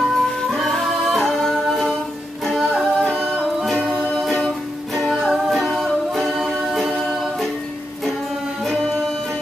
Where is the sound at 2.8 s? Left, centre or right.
Centre.